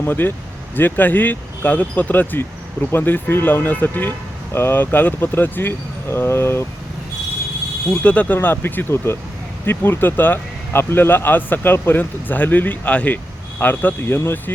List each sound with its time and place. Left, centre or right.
0.0 s speech: left
8.0 s speech: centre